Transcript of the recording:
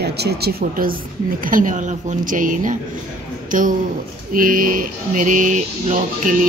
अच्छे अच्छे फ़ोटोज़ निकालने वाला फ़ोन चाहिए ना, तो ये मेरे ब्लॉग के लिए।